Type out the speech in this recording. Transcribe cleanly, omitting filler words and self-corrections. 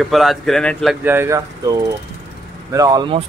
ऊपर आज ग्रेनाइट लग जाएगा। तो मेरा ऑलमोस्ट।